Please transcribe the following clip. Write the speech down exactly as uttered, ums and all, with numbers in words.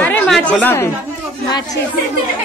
अरे माचिस बना दो। माचिस।